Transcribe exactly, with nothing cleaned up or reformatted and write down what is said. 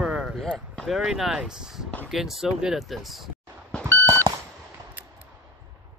Yeah. Very nice. You're getting so good at this.